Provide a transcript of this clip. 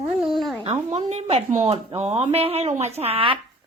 หนูหน่อย เอ้ามันนี่แบตหมด อ๋อ แม่ให้ลงมาชาร์จ